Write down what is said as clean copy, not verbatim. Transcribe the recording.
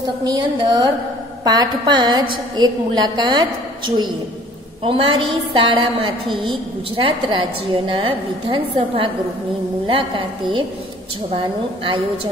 પુસ્તકની અંદર પાઠ 5, એક મુલાકાત જોઈએ. અમારી શાળામાંથી ગુજરાત રાજ્યના વિધાનસભા ગૃહની મુલાકાતે જવાનું આયોજન.